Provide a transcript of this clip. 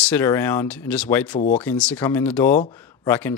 Sit around and just wait for walk-ins to come in the door, or I can